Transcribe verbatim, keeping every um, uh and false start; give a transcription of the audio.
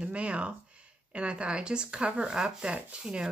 The mail, and I thought I'd just cover up that, you know,